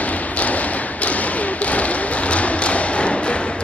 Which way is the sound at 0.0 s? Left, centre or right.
Left.